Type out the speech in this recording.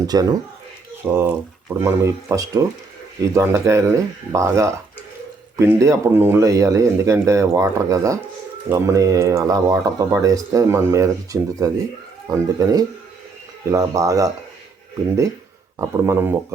ఉంచాను. సో ఇప్పుడు మనం ఫస్ట్ ఈ దొండకాయల్ని బాగా పిండి అప్పుడు నూనెలో వేయాలి. ఎందుకంటే వాటర్ కదా, గమ్ముని అలా వాటర్తో పాటు వేస్తే మన మీదకి చిందుతుంది. అందుకని ఇలా బాగా పిండి అప్పుడు మనం.